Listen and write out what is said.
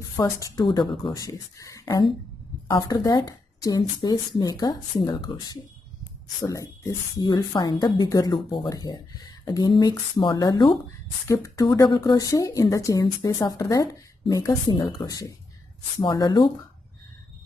First two double crochets, and after that chain space, make a single crochet. So like this you will find the bigger loop over here. Again make smaller loop, skip two double crochet in the chain space, after that make a single crochet, smaller loop,